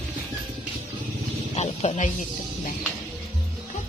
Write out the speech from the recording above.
Tak lebokno YouTube, Mbah.